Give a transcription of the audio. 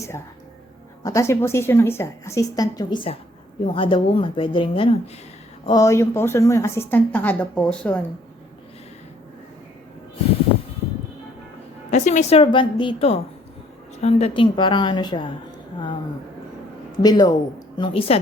Isa. Mataas yung position ng isa, assistant yung isa. Yung other woman, pwede rin ganun. O yung person mo, yung assistant ng other person. Kasi may servant dito. So, ang dating parang ano siya, below nung isa.